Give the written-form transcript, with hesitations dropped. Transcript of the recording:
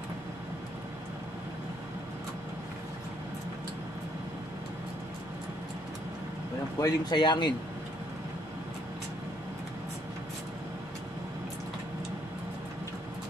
Walang pwedeng sayangin.